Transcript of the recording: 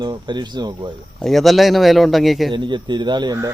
പരീക്ഷിച്ച് നോക്കുക. ഏതെല്ലാം ഇനം ഏലമുണ്ട് അങ്ങേക്ക്? എനിക്ക് തിരുതാളിയുണ്ട്,